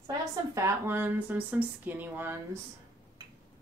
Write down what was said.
So I have some fat ones and some skinny ones.